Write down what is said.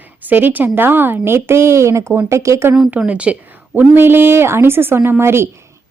சரி சந்தா, நேத்தே எனக்கு உன்கிட்ட கேட்கணும்னு தோணுச்சு. உண்மையிலேயே அனிசு சொன்ன மாதிரி.